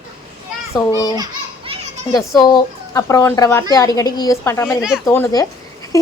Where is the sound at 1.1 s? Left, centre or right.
Centre.